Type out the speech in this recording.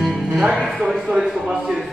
Tragicko-historicko pastierskú.